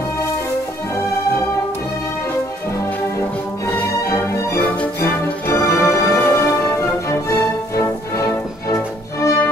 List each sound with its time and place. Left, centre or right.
5.0 s music: left